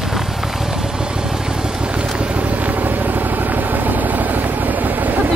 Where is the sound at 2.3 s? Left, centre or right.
Right.